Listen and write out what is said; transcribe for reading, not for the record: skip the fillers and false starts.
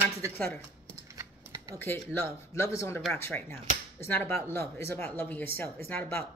Time to declutter. Okay, love. Love is on the rocks right now. It's not about love. It's about loving yourself. It's not about